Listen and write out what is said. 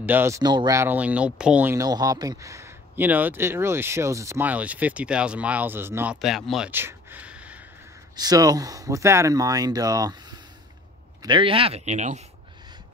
Does. No rattling, no pulling, no hopping. You know, it really shows its mileage. 50,000 miles is not that much. So with that in mind, there you have it, you know.